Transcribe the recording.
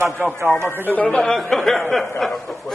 เก่าๆมาขยุ่ม